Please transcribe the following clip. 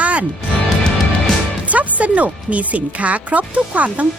านช็อปสนุกมีสินค้าครบทุกความต้อง